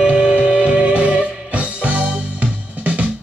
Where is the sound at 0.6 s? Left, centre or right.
Right.